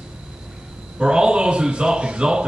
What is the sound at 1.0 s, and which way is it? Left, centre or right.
Speech, right.